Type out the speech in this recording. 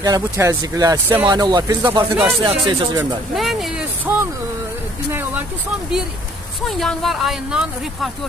Yəni bu təzyiqlər sizə mane olar. Prezident aparatının qarşısında aksiyaya icazə vermirlər. Mən son demək olar ki, son yanvar ayından reportyor.